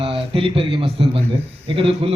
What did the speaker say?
ತೆಲಿಪೆರಿಗೆ ಮಸ್ತ್ ಬಂದು. ಎಕಡೆ.